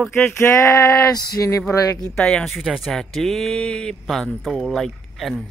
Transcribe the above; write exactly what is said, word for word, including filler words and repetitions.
Oke guys, ini proyek kita yang sudah jadi. Bantu like and